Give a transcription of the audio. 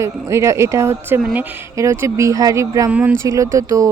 এটা হচ্ছে মানে এটা হচ্ছে বিহারি ব্রাহ্মণ ছিল তো।